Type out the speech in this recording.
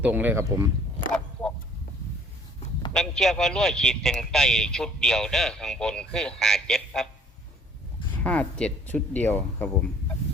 ตรงๆเลยครับผม ครับผม น้ำเชี่ยพระรวยขีดเส้นใต้ชุดเดียวเด้อข้างบนคือ57ครับ 57ชุดเดียวครับผม